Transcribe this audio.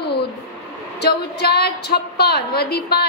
14 4 56, વધી 5.